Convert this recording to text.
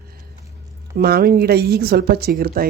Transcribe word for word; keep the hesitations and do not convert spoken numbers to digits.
ಮಾವಿನ ಗಿಡ ಈಗ ಸ್ವಲ್ಪ ಚಿಗುರ್ತಾ.